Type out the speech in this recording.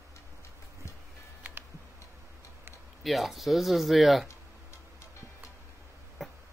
Yeah, so this is the